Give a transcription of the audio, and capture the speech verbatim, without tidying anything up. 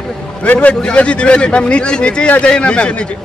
Wait wait Divya ji, Divya ji. Ma'am नीचे नीचे ही आ जाइए ना मैम। नीचे नीचे।